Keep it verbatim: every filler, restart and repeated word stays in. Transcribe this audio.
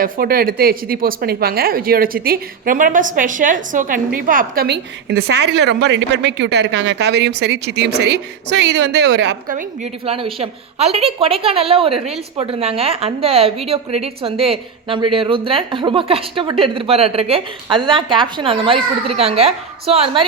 Photo எடுத்து சித்தி post பண்ணியிருப்பாங்க. விஜயோட சித்தி ரொம்ப ரொம்ப ஸ்பெஷல். ஸோ கண்டிப்பாக அப்கமிங் இந்த சாரியில் ரொம்ப ரெண்டு பேருமே க்யூட்டாக இருக்காங்க, காவேரியும் சரி சித்தியும் சரி. ஸோ இது வந்து ஒரு அப்கமிங் பியூட்டிஃபுல்லான விஷயம். ஆல்ரெடி கொடைக்கானலில் ஒரு ரீல்ஸ் போட்டிருந்தாங்க. அந்த வீடியோ கிரெடிட்ஸ் வந்து நம்மளுடைய ருத்ரன் ரொம்ப கஷ்டப்பட்டு எடுத்துருப்பாராட்டிருக்கு. அதுதான் கேப்ஷன் அந்த மாதிரி கொடுத்துருக்காங்க. ஸோ அது மாதிரி.